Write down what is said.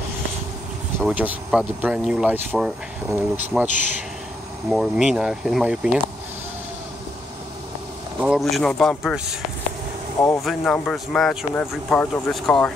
So we just bought the brand new lights for it, and it looks much more meaner in my opinion. All original bumpers, all VIN numbers match on every part of this car.